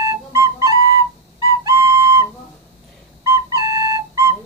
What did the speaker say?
이거 먹어. 먹어.